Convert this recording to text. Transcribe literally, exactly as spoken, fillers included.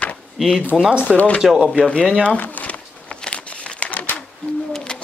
I dwunasty rozdział Objawienia.